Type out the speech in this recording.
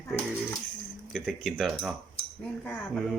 เป็นแต่กินตลอดเนาะ แม่นค่ะ